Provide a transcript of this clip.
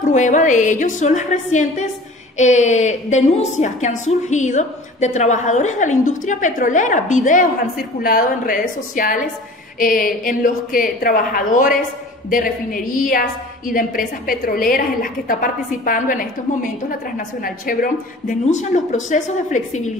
Prueba de ello son las recientes denuncias que han surgido de trabajadores de la industria petrolera. Videos han circulado en redes sociales en los que trabajadores de refinerías y de empresas petroleras en las que está participando en estos momentos la transnacional Chevron denuncian los procesos de flexibilización.